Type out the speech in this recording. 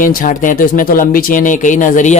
छांटते हैं, तो इसमें तो लंबी चेन एक ही नजरिया।